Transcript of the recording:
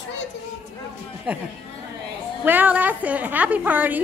Well, that's it. Happy party.